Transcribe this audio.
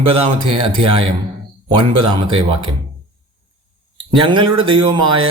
9-ാമത്തെ അധ്യായം 9-ാമത്തെ വാക്യം. ഞങ്ങളുടെ ദൈവമായ